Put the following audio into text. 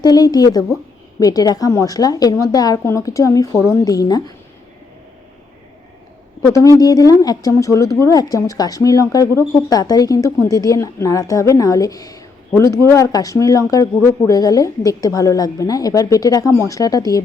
তেলেই দিয়ে দেবো বেটে রাখা মশলা। এর মধ্যে আর কোনো কিছু আমি ফোড়ন দিই না। প্রথমেই দিয়ে দিলাম 1 চামচ হলুদ গুঁড়ো, 1 চামচ কাশ্মীরি লঙ্কার গুঁড়ো। খুব তাড়াতাড়ি কিন্তু খুন্তি দিয়ে নাড়াতে হবে, নাহলে হলুদ গুঁড়ো আর কাশ্মীরি লঙ্কার গুঁড়ো পুড়ে গেলে দেখতে ভালো লাগবে না। এবার বেটে রাখা মশলাটা দিয়ে।